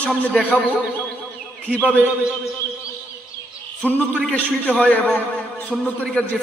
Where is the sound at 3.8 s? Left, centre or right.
Left.